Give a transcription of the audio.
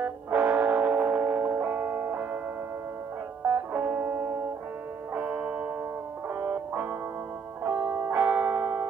(no speech)